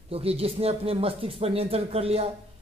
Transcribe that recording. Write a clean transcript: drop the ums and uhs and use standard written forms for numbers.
क्योंकि जिसने अपने मस्तिष्क पर नियंत्रण कर लिया।